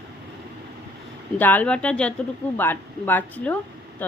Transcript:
ডাল বাটা যতটুকু বাঁচলো।